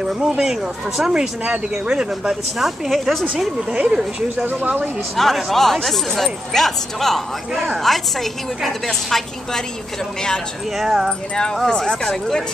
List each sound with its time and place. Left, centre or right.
0.0 s speech: centre
1.4 s speech: right
2.6 s speech: centre
3.8 s speech: centre
4.5 s speech: right
5.1 s speech: centre
10.8 s speech: centre
11.1 s speech: centre